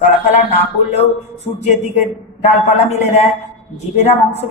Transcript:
চলাফেরা না করলেও সূর্যের দিকে ডালপালা মেলে দেয়। জীবেরা বংশ।